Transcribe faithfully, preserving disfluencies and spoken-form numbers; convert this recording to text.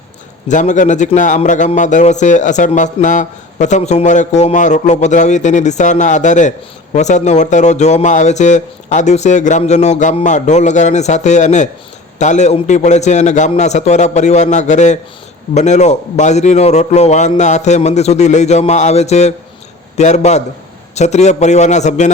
જામનગર નજીકના આમરા ગામમાં દર વર્ષે અષાઢ માસના પ્રથમ સોમવારે કૂવામાં રોટલો પધરાવી તેની દિશાના આધારે વરસાદનો વર્તારો જોવામાં આવે છે. આ દિવસે ગ્રામજનો ગામમાં ઢોલ નગારાની સાથે અને તાલે ઉમટી પડે છે અને ગામના સતવારા પરિવારના ઘરે બનેલો બાજરીનો રોટલો વાળંદના હાથે મંદિર સુધી લઈ જવામાં આવે છે. ત્યારબાદ ક્ષત્રિય પરિવારના સભ્યના.